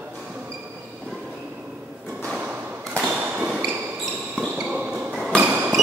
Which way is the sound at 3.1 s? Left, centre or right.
Centre.